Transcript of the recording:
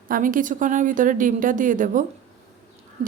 আমি কিছুক্ষণের ভিতরে ডিমটা দিয়ে দেব।